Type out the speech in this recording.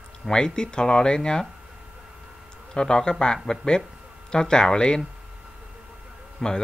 Ngoáy tít thò lò lên nhá. Sau đó các bạn bật bếp, cho chảo lên, mở.